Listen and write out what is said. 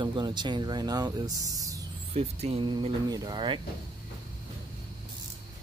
I'm gonna change right now is 15 millimeter, all right?